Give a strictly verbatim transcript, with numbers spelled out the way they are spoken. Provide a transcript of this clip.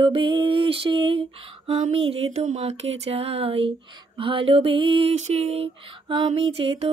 ভালোবেসে আমি যে তোমাকে চাই, ভালোবেসে আমি যে।